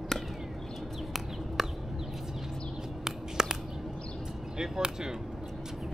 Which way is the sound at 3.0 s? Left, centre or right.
Centre.